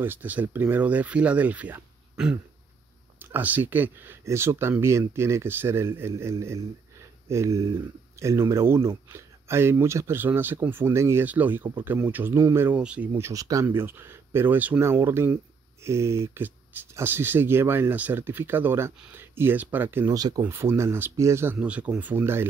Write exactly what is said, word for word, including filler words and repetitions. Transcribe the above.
Este es el primero de Filadelfia. Así que eso también tiene que ser el, el, el, el, el, el número uno. Hay muchas personas se confunden y es lógico porque hay muchos números y muchos cambios, pero es una orden eh, que así se lleva en la certificadora y es para que no se confundan las piezas, no se confunda el